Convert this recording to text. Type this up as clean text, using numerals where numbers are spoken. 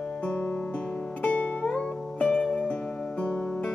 (no speech)